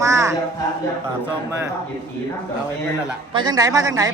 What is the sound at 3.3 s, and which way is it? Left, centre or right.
Speech, centre.